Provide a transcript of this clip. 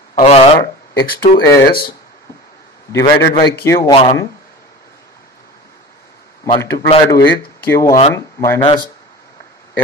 Our x2s divided by k1 multiplied with k1 minus.